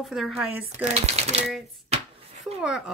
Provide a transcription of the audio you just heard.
For their highest good, spirits. For